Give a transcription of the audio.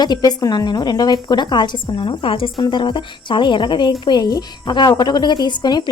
తిప్పేసుకున్నాను నేను. రెండో వైపు కూడా కాల్చేసుకున్నాను. కాల్చేసుకున్న తర్వాత చాలా ఎర్రగా వేగిపోయాయి. అక్కడ ఒకటొకటిగా తీసుకొని.